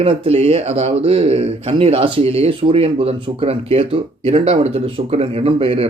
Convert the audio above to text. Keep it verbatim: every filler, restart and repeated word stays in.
லக்னத்திலேயே, அதாவது கன்னி ராசியிலேயே சூரியன், புதன், சுக்கிரன், கேது, இரண்டாம் இடத்துல சுக்கிரன் இடம் பெயர்.